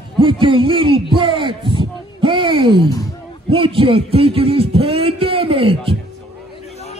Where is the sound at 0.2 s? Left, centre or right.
Right.